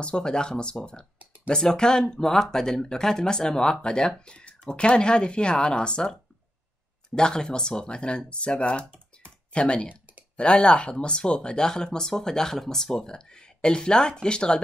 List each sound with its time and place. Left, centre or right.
0.0 s speech: left
7.2 s speech: centre